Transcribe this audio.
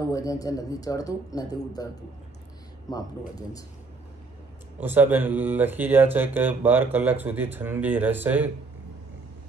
વજન છે, નથી ચડતું નથી ઉતરતું, માપનું વજન છે. ઉષાબેન લખી રહ્યા છે કે 12 કલાક સુધી ઠંડી રહેશે.